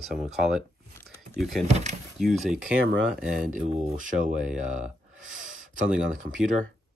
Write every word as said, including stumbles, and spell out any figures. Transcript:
Some would call it. You can use a camera and it will show a uh, something on the computer.